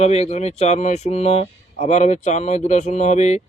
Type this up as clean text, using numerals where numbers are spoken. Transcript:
হবে 1.490, আবার হবে 49220 হবে।